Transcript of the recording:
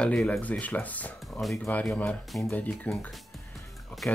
Lélegzés lesz, alig várja már mindegyikünk a.